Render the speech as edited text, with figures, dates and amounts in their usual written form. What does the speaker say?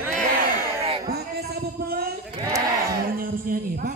Pakai sabuk bunga. Semuanya harus nyanyi.